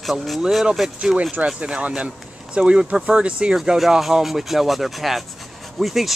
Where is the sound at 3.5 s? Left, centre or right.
Centre.